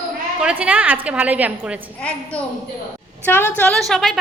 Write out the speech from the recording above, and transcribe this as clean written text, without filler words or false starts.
করেছি না? আজকে ভালোই ব্যায়াম করেছি। একদম। চলো চলো সবাই।